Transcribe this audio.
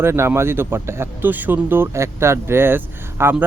নামাজি দোপাট্টা, এত সুন্দর একটা ড্রেস আমরা।